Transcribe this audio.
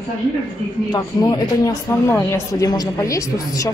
Так, но это не основное место, где можно поесть. Тут сейчас